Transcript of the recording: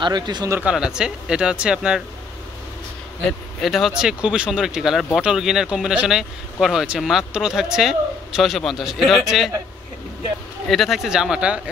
আরও একটি সুন্দর কালার আছে, এটা হচ্ছে আপনার, এটা হচ্ছে খুবই সুন্দর একটি কালার, বটল গ্রিনের কম্বিনেশনে করা হয়েছে, মাত্র থাকছে 650। এটা থাকছে জামাটা।